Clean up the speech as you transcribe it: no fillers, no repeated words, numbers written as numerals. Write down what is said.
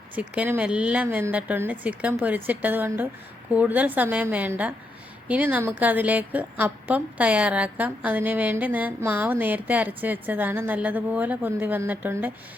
ചിക്കനും എല്ലാം വെന്തിട്ടുണ്ട്. ചിക്കൻ പൊരിച്ചിട്ടത് കൊണ്ട് കൂടുതൽ സമയം വേണ്ട. ഇനി നമുക്കതിലേക്ക് അപ്പം തയ്യാറാക്കാം. അതിനു വേണ്ടി ഞാൻ മാവ് നേരത്തെ അരച്ച് വെച്ചതാണ്. നല്ലതുപോലെ പൊന്തി വന്നിട്ടുണ്ട്.